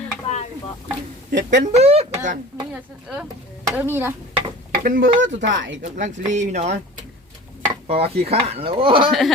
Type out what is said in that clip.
เห็ดเป็นบืดว่าซั่น มีละเออ เออ มีละ เห็ดเป็นบืดสุดท้ายกำลังสิลีพี่น้อง เพราะว่าขี้ข้านแล้วโอ้ย